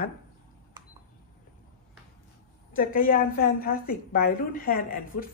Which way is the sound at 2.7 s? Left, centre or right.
Left.